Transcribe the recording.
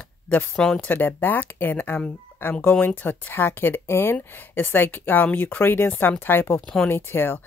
the front to the back, and I'm going to tack it in. It's like you're creating some type of ponytail.